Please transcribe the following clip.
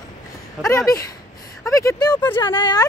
अरे अभी अभी कितने ऊपर जाना है यार?